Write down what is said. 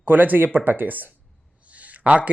കൊല ചെയ്യപ്പെട്ട കേസ്. ആ.